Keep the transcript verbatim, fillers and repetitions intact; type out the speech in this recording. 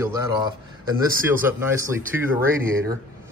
That off, and this seals up nicely to the radiator.